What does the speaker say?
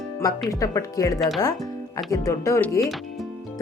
ಮಕ್ಕಳು ಇಷ್ಟಪಟ್ಟು ಕೇಳಿದಾಗ, ಹಾಗೆ ದೊಡ್ಡವ್ರಿಗೆ.